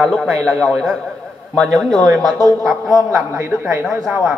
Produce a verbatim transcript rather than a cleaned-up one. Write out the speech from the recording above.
Lúc này là rồi đó. Mà những người mà tu tập ngon lành thì Đức Thầy nói sao à?